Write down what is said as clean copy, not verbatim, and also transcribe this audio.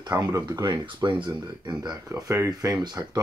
Talmud of the Goyin explains in a very famous Hakdama.